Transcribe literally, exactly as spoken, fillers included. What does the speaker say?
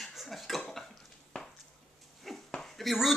Go on. It'd be rude.